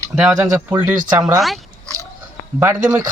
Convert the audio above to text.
দেখা যাচ্ছে যে পোল্ট্রির চামড়া। বাড়িতে মুই।